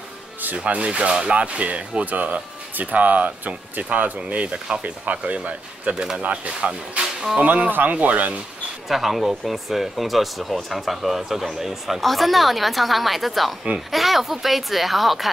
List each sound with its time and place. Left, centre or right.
0.7 s speech: right
8.8 s speech: centre